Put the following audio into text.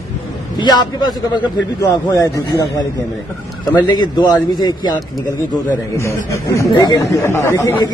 तो ये आपके पास तो कम से कम फिर भी दो आंखों या दो तीन आंखों वाले कैमरे, समझ लें कि दो आदमी से एक ही आंख निकल गई, दो रह गए। देखिए।